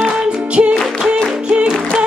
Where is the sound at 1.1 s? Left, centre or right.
Right.